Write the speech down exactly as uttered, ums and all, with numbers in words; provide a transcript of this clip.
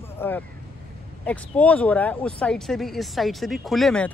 Expose हो रहा है, उस साइड से भी इस साइड से भी खुले में है।